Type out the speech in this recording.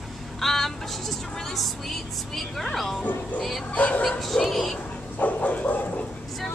But she's just a really sweet, sweet girl. And I think she deserves